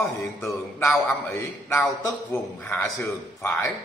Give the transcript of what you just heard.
Hiện tượng đau âm ỉ, đau tức vùng hạ sườn phải.